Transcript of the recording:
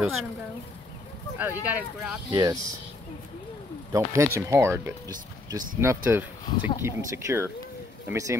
Let him go. Oh, you gotta grab him? Yes. Don't pinch him hard, but just enough to keep him secure. Let me see him.